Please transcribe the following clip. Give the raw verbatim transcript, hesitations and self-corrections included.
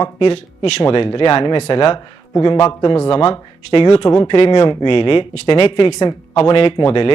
Bir iş modelidir. Yani mesela bugün baktığımız zaman işte YouTube'un premium üyeliği, işte Netflix'in abonelik modeli,